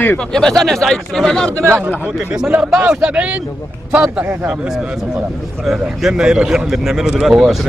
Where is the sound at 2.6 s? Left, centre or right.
Centre.